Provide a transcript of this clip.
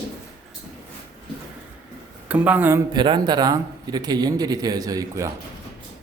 큰 방은 베란다랑 이렇게 연결이 되어져 있고요.